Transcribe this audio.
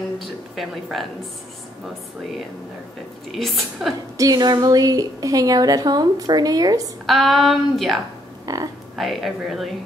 Family friends, mostly in their 50s. Do you normally hang out at home for New Year's? Yeah. Yeah. I rarely